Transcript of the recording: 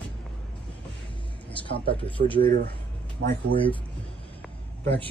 Nice compact refrigerator, microwave. Back